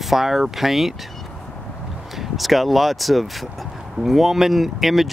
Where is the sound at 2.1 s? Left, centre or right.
Centre.